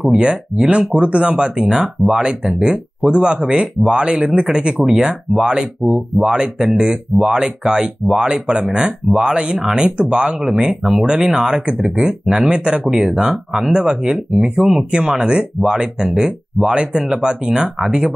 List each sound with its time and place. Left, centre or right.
0.1 s speech: right
12.8 s speech: centre